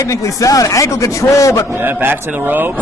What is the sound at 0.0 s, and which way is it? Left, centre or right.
A man's voice, left.